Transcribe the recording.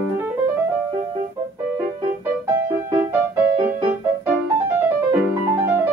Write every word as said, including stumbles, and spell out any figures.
(no speech)